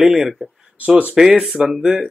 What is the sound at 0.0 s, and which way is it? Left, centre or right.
Speech, centre.